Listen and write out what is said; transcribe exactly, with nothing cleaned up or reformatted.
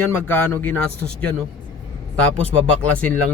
Yan, magkano ginastos dyan, oh. Tapos babaklasin lang.